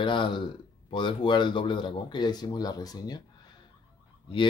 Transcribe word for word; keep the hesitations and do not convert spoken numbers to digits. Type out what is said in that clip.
Al poder jugar el doble dragón, que ya hicimos la reseña. Y